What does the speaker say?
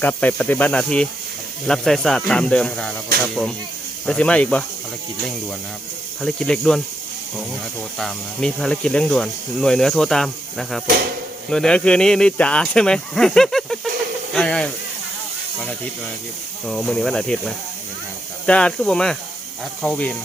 กลับไปปฏิบัติหน้าที่ รับใช้ชาติตามเดิม เวลาแล้ว ครับผม ได้สิมาอีกบ่ ภารกิจเร่งด่วนนะครับ ภารกิจเร่งด่วน หน่วยเหนือโทรตามนะ มีภารกิจเร่งด่วน หน่วยเหนือโทรตามนะครับผมหน่วยเหนือคือนี่จ๋าใช่ไหม ใช่วันอาทิตย์วันอาทิตย์ อ๋อมื้อนี้วันอาทิตย์นะ เดินทางกลับ จ่าอาจคือบ่มา อาร์ตเข้าเวร